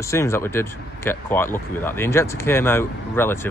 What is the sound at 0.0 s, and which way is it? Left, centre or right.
Speech, centre.